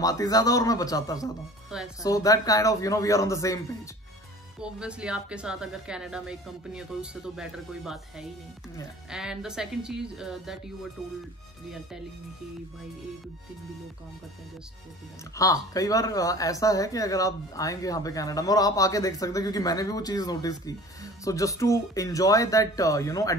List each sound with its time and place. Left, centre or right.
0.0 s speech: centre
1.7 s a woman's voice: centre
2.0 s speech: centre
4.6 s a woman's voice: centre
15.3 s speech: centre